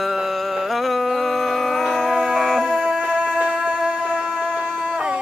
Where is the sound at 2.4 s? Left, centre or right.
Centre.